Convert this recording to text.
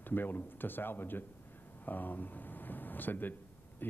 To be able to salvage it. Said that he